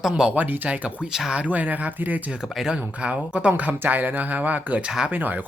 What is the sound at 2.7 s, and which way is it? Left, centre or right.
Speech, right.